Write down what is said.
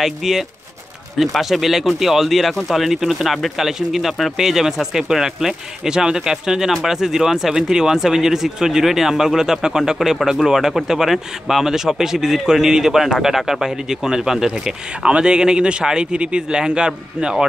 Like দিয়ে পাশে bell আইকনটি অল দিয়ে রাখুন, তাহলে নিত্য নতুন আপডেট কালেকশন কিন্তু আপনারা পেয়ে যাবেন সাবস্ক্রাইব করে রাখলে। এছাড়া আমাদের ক্যাপশনে যে নাম্বার আছে 01731706408, এই নাম্বারগুলোতে আপনার কন্ট্যাক্ট করে এই প্রোডাক্টগুলো অর্ডার করতে পারেন বা আমাদের শপে এসে ভিজিট করে নিয়ে নিতে পারেন ঢাকার বাইরে যে কোনো প্রান্তে থেকে। আমাদের এখানে কিন্তু শাড়ি, থ্রি পিস, লেহেঙ্গা।